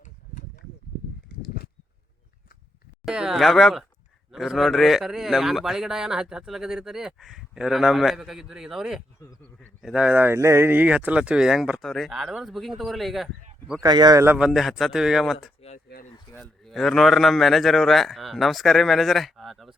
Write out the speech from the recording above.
ಗಪ್ ಗಪ್. ಇವ್ರು ನೋಡ್ರಿ ನಮ್ಮ ಬಾಳಿ ಗಿಡ ಏನ ಹಚ್ಚಲಕದಿರ್ತಾರಿ. ಇವ್ರು ನಮ್ಮ ಬೇಕಾಗಿದ್ರಿ ಇದಾವ್ರಿ. ಇದಾವ ಇದಾವ, ಇಲ್ಲೇ ಈಗ ಹಚ್ಚಲತ್ತೀವಿ. ಹೆಂಗ್ ಬರ್ತಾವ್ರಿ? ಅಡ್ವಾನ್ಸ್ ಬುಕಿಂಗ್ ತಗೋರಲ್ಲ ಈಗ. ಬುಕ್ ಆಗ್ಯಾವ ಎಲ್ಲ, ಬಂದು ಹಚ್ಚತ್ತೀವಿ ಈಗ. ಮತ್ತೆ ಸಿಗಲ್ಲ ಸಿಗಲ್ಲ. ಇವ್ರು ನೋಡ್ರಿ ನಮ್ಮ ಮ್ಯಾನೇಜರ್ ಇವ್ರ. ನಮಸ್ಕಾರ ರೀ ಮ್ಯಾನೇಜರ್. ಹಾಂ, ನಮಸ್ಕಾರ.